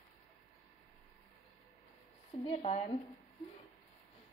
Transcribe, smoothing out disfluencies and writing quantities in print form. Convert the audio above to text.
Собираем.